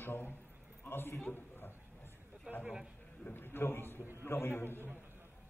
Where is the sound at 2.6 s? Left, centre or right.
Centre.